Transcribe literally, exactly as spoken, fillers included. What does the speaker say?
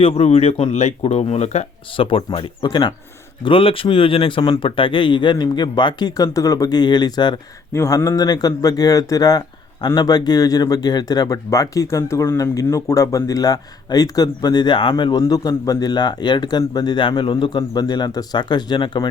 ಪ್ರತಿಯೊಬ್ಬರು ವೀಡಿಯೋಕ್ಕೊಂದು ಲೈಕ್ ಕೊಡುವ ಮೂಲಕ ಸಪೋರ್ಟ್ ಮಾಡಿ, ಓಕೆನಾ? ಗೃಹಲಕ್ಷ್ಮಿ ಯೋಜನೆಗೆ ಸಂಬಂಧಪಟ್ಟಾಗೆ ಈಗ ನಿಮಗೆ ಬಾಕಿ ಕಂತುಗಳ ಬಗ್ಗೆ ಹೇಳಿ ಸರ್. ನೀವು ಹನ್ನೊಂದನೇ ಕಂತು ಬಗ್ಗೆ ಹೇಳ್ತೀರಾ, ಅನ್ನಭಾಗ್ಯ ಯೋಜನೆ ಬಗ್ಗೆ ಹೇಳ್ತೀರಾ, ಬಟ್ ಬಾಕಿ ಕಂತುಗಳು ನಮ್ಗೆ ಇನ್ನೂ ಕೂಡ ಬಂದಿಲ್ಲ. ಐದು ಕಂತು ಬಂದಿದೆ, ಆಮೇಲೆ ಒಂದು ಕಂತು ಬಂದಿಲ್ಲ, ಎರಡು ಕಂತು ಬಂದಿದೆ, ಆಮೇಲೆ ಒಂದು ಕಂತು ಬಂದಿಲ್ಲ ಅಂತ ಸಾಕಷ್ಟು ಜನ ಕಮೆಂಟ್.